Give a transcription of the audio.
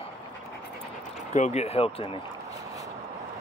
Go get helped any.